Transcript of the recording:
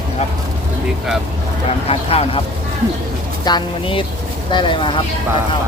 ครับ สวัสดีครับ กำลังทานข้าวนะครับ จานวันนี้ได้อะไรมาครับ ปลา ข้าว